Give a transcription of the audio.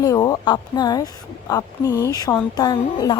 আপনি সন্তান লাভ।